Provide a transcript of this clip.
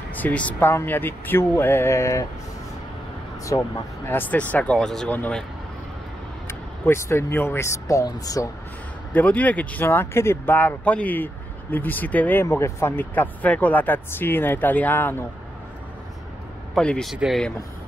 Si risparmia di più e insomma è la stessa cosa secondo me. Questo è il mio responso. Devo dire che ci sono anche dei bar, poi li visiteremo, che fanno il caffè con la tazzina italiano, poi li visiteremo.